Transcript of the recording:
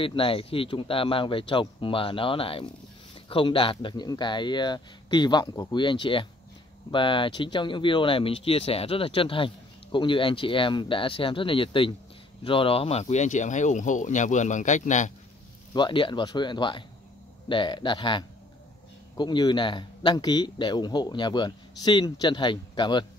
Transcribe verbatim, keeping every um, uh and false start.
Này khi chúng ta mang về trồng mà nó lại không đạt được những cái kỳ vọng của quý anh chị em. Và chính trong những video này mình chia sẻ rất là chân thành, cũng như anh chị em đã xem rất là nhiệt tình. Do đó mà quý anh chị em hãy ủng hộ nhà vườn bằng cách là gọi điện vào số điện thoại để đặt hàng, cũng như là đăng ký để ủng hộ nhà vườn. Xin chân thành cảm ơn.